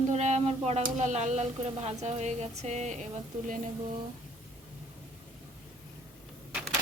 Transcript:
বন্ধুরা, আমার বড়াগুলো লাল লাল করে ভাজা হয়ে গেছে, এবার তুলে নেব।